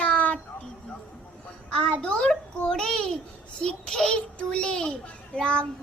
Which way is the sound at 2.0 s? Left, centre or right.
Centre.